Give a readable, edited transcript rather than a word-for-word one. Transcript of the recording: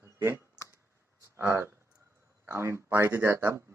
থাকে। আর আমি বাড়িতে যেতাম।